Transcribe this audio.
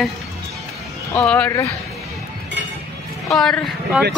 और।